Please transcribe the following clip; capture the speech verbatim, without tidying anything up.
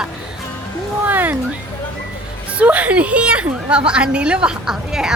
ม่วน ส่วนเฮียงประมาณนี้หรือเปล่าพี่แอม